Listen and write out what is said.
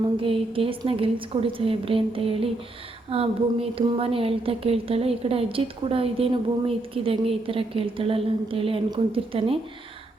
ನಮಗೆ ಈ ಕೇಸ್ನ ಗೆಲ್ಲಿಸ್ಕೊಡಿ ಸಾಹೇಬ್ರೆ ಅಂತ ಹೇಳಿ ಭೂಮಿ ತುಂಬಾ ಅಳ್ತಾ ಕೇಳ್ತಾಳೆ. ಈ ಕಡೆ ಅಜಿತ್ ಕೂಡ ಇದೇನು ಭೂಮಿ ಇದ್ಕಿದ್ದಂಗೆ ಈ ಥರ ಕೇಳ್ತಾಳಲ್ಲ ಅಂತೇಳಿ ಅಂದ್ಕೊತಿರ್ತಾನೆ.